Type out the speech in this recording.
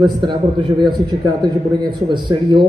Silvestra, protože vy asi čekáte, že bude něco veselýho.